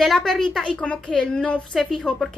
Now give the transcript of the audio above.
De la perrita y como que él no se fijó porque